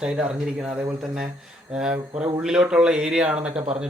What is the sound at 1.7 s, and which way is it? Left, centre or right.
Speech, centre.